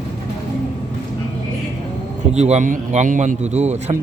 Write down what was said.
고기 왕만두도.